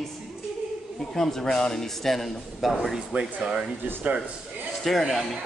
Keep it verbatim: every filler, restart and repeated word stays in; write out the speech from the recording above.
He comes around and he's standing about where these weights are, and he just starts staring at me.